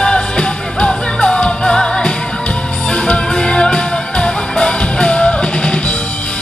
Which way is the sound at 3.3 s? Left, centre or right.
Centre.